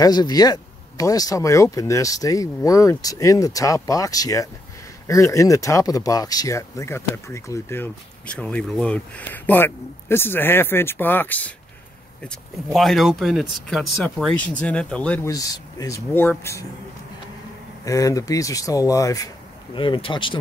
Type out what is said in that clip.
As of yet, the last time I opened this, they weren't in the top box yet. Or in the top of the box yet. They got that pretty glued down. I'm just going to leave it alone. But this is a half-inch box. It's wide open. It's got separations in it. The lid is warped, and the bees are still alive. I haven't touched them.